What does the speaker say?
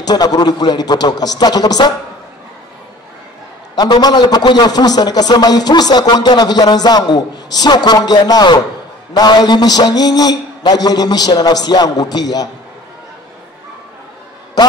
Tena kurudi kule nilipotoka, sitaki kabisa. Na ndio maana alipokuja fursa nikasema hii fursa ya kuongea na vijana wenzangu sio kuongea nao, nawaelimisha nyinyi, najielimisha na nafsi yangu pia.